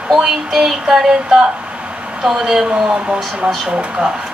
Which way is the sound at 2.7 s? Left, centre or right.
Right.